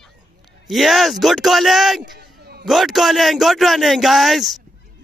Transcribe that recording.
Yes, good calling, good calling, good running guys.